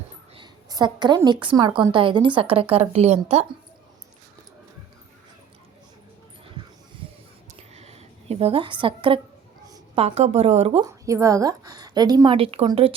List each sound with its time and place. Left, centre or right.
0.3 s a woman's voice: centre
7.7 s a sound: right
9.6 s a woman's voice: centre
10.8 s a woman's voice: centre